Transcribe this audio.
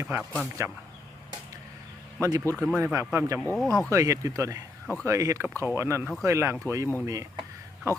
ภาพความจำมันสิผุดขึ้นมาในภาพความจำโอ้เฮาเคยเฮ็ดอยู่ตัวนี้เฮาเคยเฮ็ดกับข้าวอันนั้นเฮาเคยล้างถ้วยอยู่หม้องนี้ เฮา